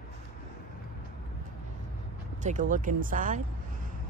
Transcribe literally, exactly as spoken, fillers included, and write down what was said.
Take a look inside.